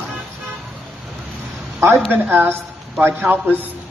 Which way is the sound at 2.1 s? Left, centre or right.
Right.